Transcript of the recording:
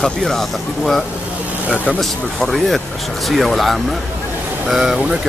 خطيرة أعتقد وتمس بالحريات الشخصية والعامة. هناك.